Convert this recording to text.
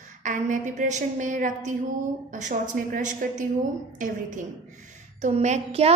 And मैं preparation में रखती हूँ, शॉर्ट्स में क्रश करती हूँ, एवरीथिंग। तो मैं क्या